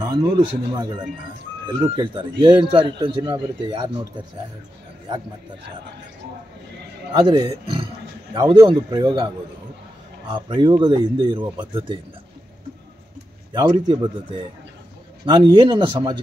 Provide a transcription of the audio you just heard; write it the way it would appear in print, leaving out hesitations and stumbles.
400 ಸಿನಿಮಾಗಳನ್ನು ಎಲ್ಲರೂ ಕೇಳ್ತಾರೆ, ಏನು ಸರ್ ಇಷ್ಟೊಂದು ಸಿನಿಮಾ ಬರುತ್ತೆ, ಯಾರು ನೋಡ್ತಾರೆ ಸರ್, ಯಾಕೆ ಮಾಡ್ತಾರೆ ಸರ್ ಅಂತ. ಆದರೆ ಯಾವುದೇ ಒಂದು ಪ್ರಯೋಗ ಆಗೋದು ಆ ಪ್ರಯೋಗದ ಹಿಂದೆ ಇರುವ ಬದ್ಧತೆಯಿಂದ. ಯಾವ ರೀತಿಯ ಬದ್ಧತೆ? ನಾನು ಏನನ್ನು ಸಮಾಜಕ್ಕೆ